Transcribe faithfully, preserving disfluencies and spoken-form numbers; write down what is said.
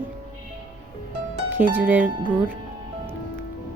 খেজুরের গুড়।